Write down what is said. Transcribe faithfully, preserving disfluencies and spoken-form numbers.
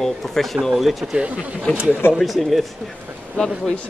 Professional literature instead of publishing it. A lot of research.